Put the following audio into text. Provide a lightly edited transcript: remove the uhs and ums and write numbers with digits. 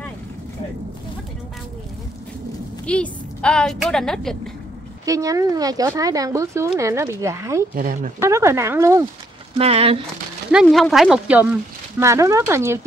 Cái Golden Nugget. Cái nhánh ngay chỗ Thái đang bước xuống nè, nó bị gãy. Nó rất là nặng luôn. Mà nó không phải một chùm mà nó rất là nhiều.